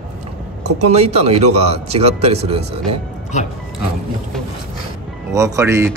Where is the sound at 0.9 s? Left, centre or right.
Right.